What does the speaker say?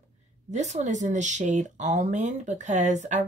This one is in the shade Almond because I